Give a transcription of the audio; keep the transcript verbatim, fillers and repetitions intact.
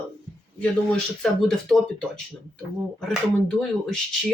Я думаю, що це буде в топі точно. Тому рекомендую щиро.